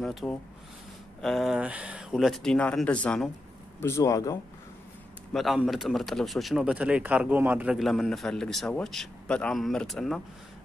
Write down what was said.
100፣ 2 ዲናር እንደዛ ነው ብዙ ዋጋው። በጣም ምርጥ ምርጥ ልብሶች ነው። በተለይ ካርጎ ማድረግ ለምንፈልግ ሰዎች በጣም ምርጥና።